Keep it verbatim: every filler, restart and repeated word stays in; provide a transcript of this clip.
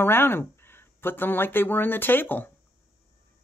Around and put them like they were in the table.